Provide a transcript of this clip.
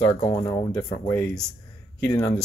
Start going their own different ways. He didn't understand.